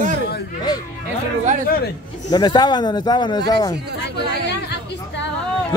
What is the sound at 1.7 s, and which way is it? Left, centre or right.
Speech, left.